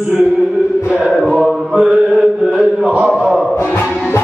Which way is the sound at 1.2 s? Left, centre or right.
Centre.